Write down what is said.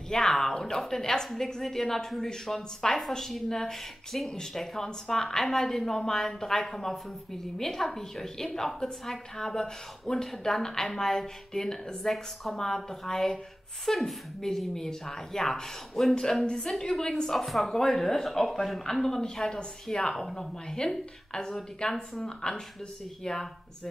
Ja, und auf den ersten Blick seht ihr natürlich schon zwei verschiedene Klinkenstecker. Und zwar einmal den normalen 3,5 mm, wie ich euch eben auch gezeigt habe, und dann einmal den 6,35 mm. Ja, und die sind übrigens auch vergoldet, auch bei dem anderen. Ich halte das hier auch nochmal hin. Also die ganzen Anschlüsse hier sind